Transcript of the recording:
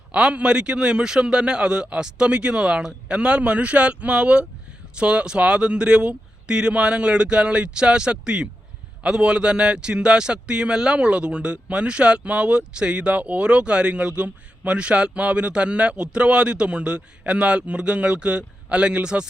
ആ മരിക്കുന്ന നിമിഷം തന്നെ അത് അസ്തമിക്കുന്നതാണ്. എന്നാൽ മനുഷ്യാത്മാവ് സ്വാതന്ത്ര്യവും തീരുമാനങ്ങൾ എടുക്കാനുള്ള ഇച്ഛാശക്തിയും അതുപോലെ തന്നെ ചിന്താശക്തിയും എല്ലാം ഉള്ളതുകൊണ്ട് മനുഷ്യാത്മാവ് ചെയ്ത ഓരോ കാര്യങ്ങൾക്കും മനുഷ്യാത്മാവിന് തന്നെ ഉത്തരവാദിത്വമുണ്ട്. എന്നാൽ മൃഗങ്ങൾക്ക് അല്ലെങ്കിൽ